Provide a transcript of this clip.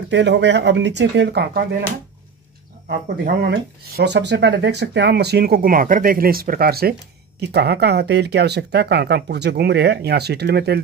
तेल हो गया। अब नीचे तेल कहाँ कहाँ देना है आपको दिखाऊंगा मैं। तो सबसे पहले देख सकते हैं आप, मशीन को घुमाकर देख लें इस प्रकार से कि कहाँ कहाँ तेल की आवश्यकता है, कहाँ कहाँ पुर्जे घूम रहे हैं। यहाँ सीटल में तेल।